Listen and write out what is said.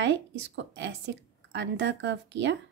इसको ऐसे अंदर कर्व किया।